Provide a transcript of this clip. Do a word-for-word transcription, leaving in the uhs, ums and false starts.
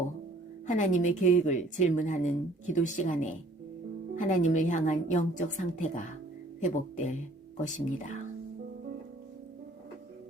하나님의 계획을 질문하는 기도 시간에 하나님을 향한 영적 상태가 회복될 것입니다.